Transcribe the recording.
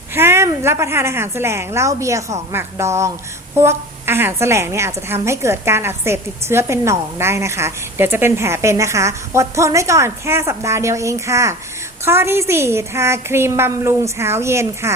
ห้ามรับประทานอาหารแสลงเหล้าเบียร์ของหมักดอง พวกอาหารแสลงเนี่ยอาจจะทำให้เกิดการอักเสบติดเชื้อเป็นหนองได้นะคะ เดี๋ยวจะเป็นแผลเป็นนะคะ อดทนไว้ก่อนแค่สัปดาห์เดียวเองค่ะ ข้อที่ 4 ทาครีมบำรุงเช้าเย็นค่ะ